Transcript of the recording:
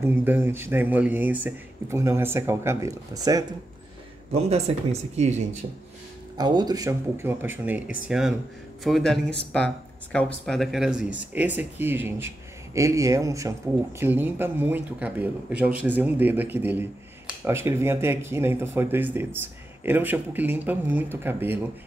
Abundante, da emoliência e por não ressecar o cabelo, tá certo? Vamos dar sequência aqui, gente. A outro shampoo que eu apaixonei esse ano foi o da linha Spa, Scalp Spa da Kerasys. Esse aqui, gente, ele é um shampoo que limpa muito o cabelo. Eu já utilizei um dedo aqui dele. Eu acho que ele vinha até aqui, né? Então foi dois dedos. Ele é um shampoo que limpa muito o cabelo.